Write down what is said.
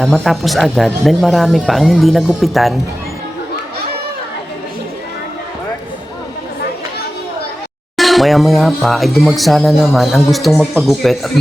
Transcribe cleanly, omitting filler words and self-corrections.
Matapos agad dahil marami pa ang hindi nagupitan. Maya-maya pa ay dumagsa na naman ang gustong magpagupit at